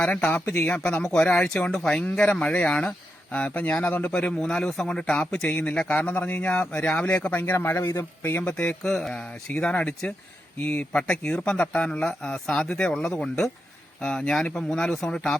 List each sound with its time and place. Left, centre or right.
0.0 s speech: centre
4.1 s speech: centre